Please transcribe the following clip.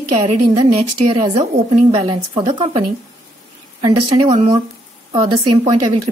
Carried in the next year as a opening balance for the company. Understanding one more, the same point I will.